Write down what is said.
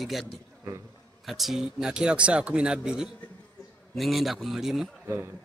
Gadde. Kati nakeera ku ssaawa 12 nengenda ku mulimu.